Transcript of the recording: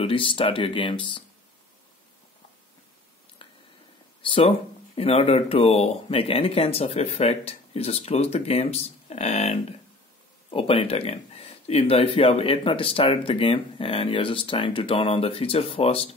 Restart your games. So in order to make any kinds of effect, you just close the games and open it again. If you have yet not started the game and you're just trying to turn on the feature first,